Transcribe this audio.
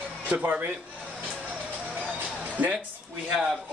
Department. Next, we have